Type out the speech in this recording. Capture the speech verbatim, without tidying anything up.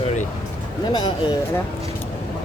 Sorry. Nama eh, ano?